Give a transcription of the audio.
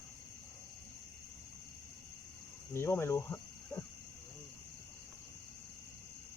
มีป่ะไม่รู้